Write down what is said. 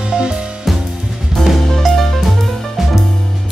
(no speech)